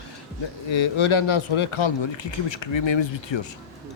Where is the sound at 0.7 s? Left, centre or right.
Left.